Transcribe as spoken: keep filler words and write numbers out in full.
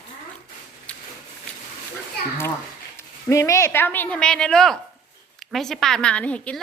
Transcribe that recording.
คิดฮอด มีมี่ไปเอามีดให้แม่นะลูก ไม่ใช่ปาดหมานี่ให้กิน.